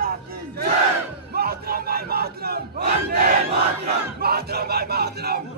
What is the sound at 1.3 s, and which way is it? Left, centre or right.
Battle cry, right.